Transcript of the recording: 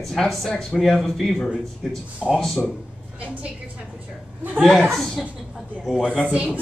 Have sex when you have a fever. It's awesome. And take your temperature. Yes. Oh, I got the